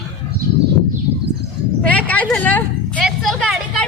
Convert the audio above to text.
हे काय झालं? हे चल, गाडी काढ.